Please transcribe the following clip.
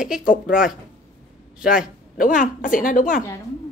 Cái cục rồi. Rồi, đúng không? Bác sĩ nói đúng không? Dạ đúng.